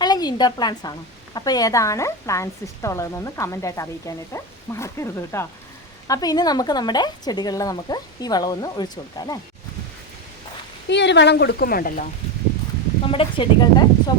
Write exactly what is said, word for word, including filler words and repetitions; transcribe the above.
അല്ലെങ്കിൽ indoor plants ആണോ? അപ്പോൾ ഏതാണ് പ്ലാന്റ്സ് ഇഷ്ടമുള്ളതെന്നൊന്ന് കമൻറ്റായിട്ട് അറിയിക്കാനായിട്ട് മറക്കരുത് കേട്ടോ. അപ്പോൾ ഇനി നമുക്ക് നമ്മുടെ ചെടികളിൽ നമുക്ക് ഈ വളമൊന്ന് ഒഴിച്ചു കൊടുക്കാം അല്ലേ. ഈ ഒരു വളം കൊടുക്കുമ്പോണ്ടല്ലോ നമ്മുടെ ചെടികളുടെ.